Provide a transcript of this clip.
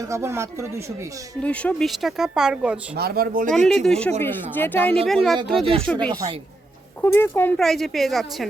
কাপড় মাত্র 220। 220 টাকা পার গজ। বারবার বলে অনলি দিচ্ছি, ভুল 220। করবেন না। আর দাম দর যেটাই নেবেন মাত্র করলে গজে 100 টাকা 220। ফাইন। খুবই কম প্রাইজে পেয়ে যাচ্ছেন।